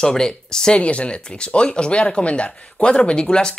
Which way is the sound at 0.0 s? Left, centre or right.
Centre.